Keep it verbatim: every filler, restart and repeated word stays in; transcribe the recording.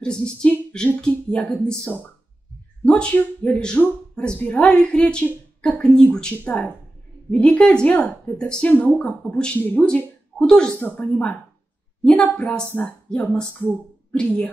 разнести жидкий ягодный сок. Ночью я лежу, разбираю их речи, как книгу читаю. Великое дело, когда всем наукам обученные люди художество понимают. Не напрасно я в Москву приехал.